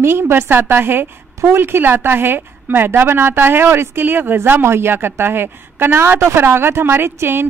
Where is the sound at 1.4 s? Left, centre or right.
Right.